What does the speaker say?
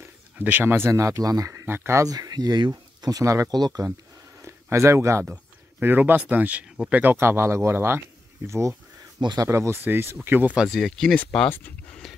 Deixar armazenado lá na casa e aí o funcionário vai colocando. Mas aí o gado, ó, melhorou bastante. Vou pegar o cavalo agora lá e vou mostrar pra vocês o que eu vou fazer aqui nesse pasto.